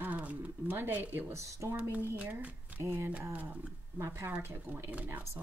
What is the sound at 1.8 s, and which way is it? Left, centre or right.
Speech, right.